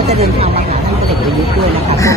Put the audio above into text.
จะเดินทางมาหาท่านพลเอกประยุทธ์ด้วยนะคะ